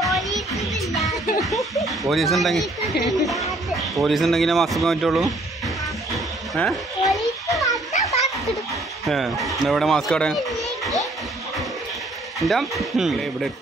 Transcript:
Police ഉണ്ടെങ്കിൽ mask പറ്റുള്ളൂ. ഏ എന്നാ ഇവിടെ മാസ്ക് അവിടെ എന്താ? ഇവിടെ.